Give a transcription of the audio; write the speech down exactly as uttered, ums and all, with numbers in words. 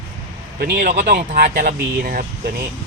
ตัวนี้เราก็ต้องทาจาระบีนะครับ ตัวนี้